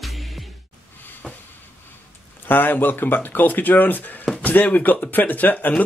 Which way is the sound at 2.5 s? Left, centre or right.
Left.